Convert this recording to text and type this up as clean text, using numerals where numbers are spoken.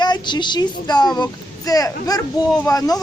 5 чи 6 ставок. Це Вербова,